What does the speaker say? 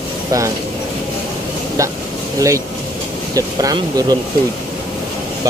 បាទដាក់លេខ75វារុនទូច។